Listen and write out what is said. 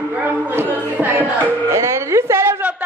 Girl, please. This ain't nothing. And then did you say that was your